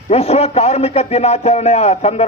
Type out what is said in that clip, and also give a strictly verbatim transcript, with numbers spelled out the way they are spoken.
ವಿಶ್ವ ಕಾರ್ಮಿಕ ದಿನಾಚರಣೆಯ ಸಂದರ್ಭ.